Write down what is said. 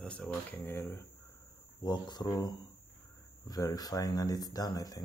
That's the working area. Walk through, verifying, and it's done, I think.